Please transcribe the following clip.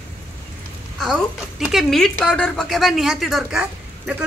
ଆଉ ଟିକେ meet powder ପକାଇବା ନିହାତି ଦରକାର। ଦେଖ।